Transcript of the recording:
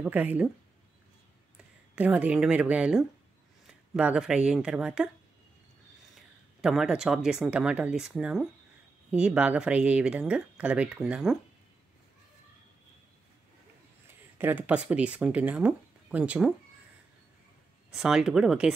మిరపకాయలు, తర్వాత ఎండుమిరపకాయలు బాగా ఫ్రై అయిన తర్వాత టమాటా చాప్ చేసిన టమాటాలు తీసుకున్నాము. ఇవి బాగా ఫ్రై అయ్యే విధంగా కలబెట్టుకుందాము. తర్వాత పసుపు తీసుకుంటున్నాము, కొంచెము సాల్ట్ కూడా ఒకే.